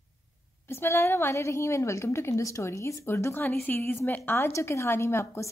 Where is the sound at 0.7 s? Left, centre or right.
Left.